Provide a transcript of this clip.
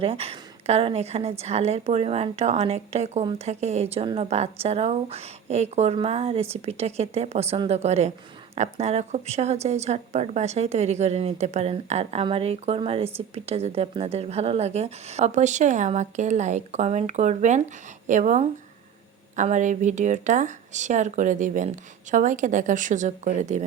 কারণ এখানে ঝালের পরিমাণটা অনেকটাই কম থাকে, এই জন্য বাচ্চারাও এই কোরমা রেসিপিটা খেতে পছন্দ করে। আপনারা খুব সহজেই ঝটপট বাসায় তৈরি করে নিতে পারেন। আর আমার এই কোরমা রেসিপিটা যদি আপনাদের ভালো লাগে অবশ্যই আমাকে লাইক কমেন্ট করবেন এবং আমার এই ভিডিওটা শেয়ার করে দিবেন, সবাইকে দেখার সুযোগ করে দিবেন।